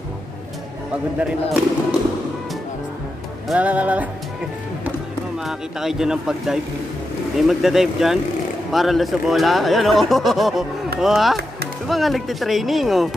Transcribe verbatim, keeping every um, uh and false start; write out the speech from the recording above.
Pagod na rin ako. Ala, ala, ala, ala. Ito, makakita kayo dyan ng pag-dive. May magda-dive dyan para lang sa bola. Ayun, oh. Oh, ha? Yung mga nagtitraining, oh.